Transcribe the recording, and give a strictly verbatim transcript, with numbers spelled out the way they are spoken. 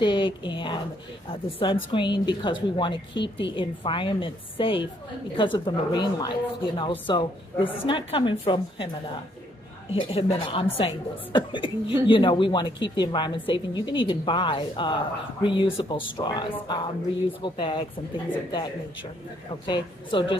And uh, the sunscreen, because we want to keep the environment safe because of the marine life, you know. So this is not coming from Jimena. Jimena, I'm saying this. You know, we want to keep the environment safe, and you can even buy uh, reusable straws, um, reusable bags, and things of that nature. Okay, so just.